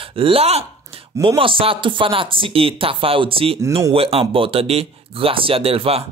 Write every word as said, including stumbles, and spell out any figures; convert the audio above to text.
Là, moment ça, tout fanatique et Tafa yo di, nous ouais en bas, tande, Gracia Delva.